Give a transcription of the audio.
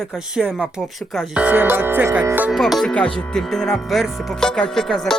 Czekaj, siema, po przekazie, siema, czekaj, po przekazie tym, ten rap wersy, po przekazie, czekaj za.